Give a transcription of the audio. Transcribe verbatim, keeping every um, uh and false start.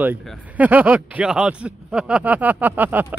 Yeah. Oh God.